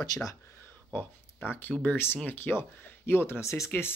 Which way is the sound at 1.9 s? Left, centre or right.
Left.